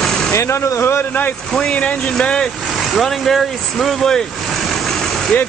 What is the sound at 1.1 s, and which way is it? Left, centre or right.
Speech, left.